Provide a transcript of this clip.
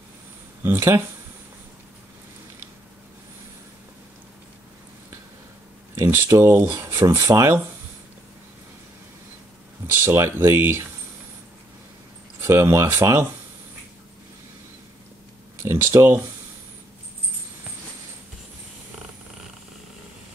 Okay. Install from file. Select the firmware file. Install.